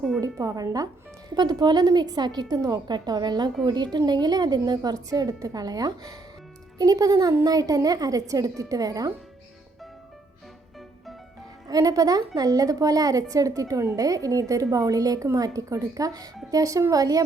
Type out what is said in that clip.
കൂടി പോവണ്ട. അപ്പോൾ അതുപോലെ ഒന്ന് മിക്സ് ആക്കിയിട്ട് നോക്കട്ടോ. വെള്ളം കൂടിയിട്ടുണ്ടെങ്കിൽ അതിൽ നിന്ന് കുറച്ച് എടുത്ത് കളയാം. ഇനിയിപ്പോൾ അത് നന്നായിട്ട് തന്നെ അരച്ചെടുത്തിട്ട് വരാം. അങ്ങനെ ഇപ്പോൾ ഇതാ നല്ലതുപോലെ അരച്ചെടുത്തിട്ടുണ്ട്. ഇനി ഇതൊരു ബൗളിലേക്ക് മാറ്റി കൊടുക്കുക. അത്യാവശ്യം വലിയ